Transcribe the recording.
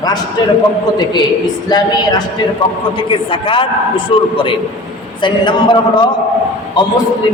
রাষ্ট্রের পক্ষ থেকে, ইসলামী রাষ্ট্রের পক্ষ থেকে যাকাত উসুল করে। 4 নম্বর হলো অমুসলিম।